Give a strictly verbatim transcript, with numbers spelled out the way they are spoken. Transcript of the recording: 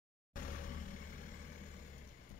(no speech)